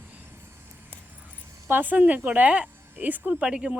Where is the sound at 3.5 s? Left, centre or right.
Centre.